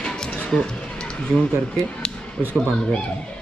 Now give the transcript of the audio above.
इसको यूँ करके और इसको बंद कर देंगे।